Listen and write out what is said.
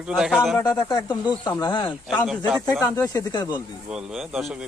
একটু দেখা দেন। চামড়াটা দেখো একদম লুজ চামড়া, হ্যাঁ, টান যেদিক থেকে টান দেবে সেদিকে বলবি। বলবে দর্শক।